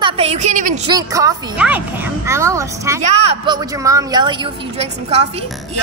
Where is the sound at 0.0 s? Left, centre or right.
Centre.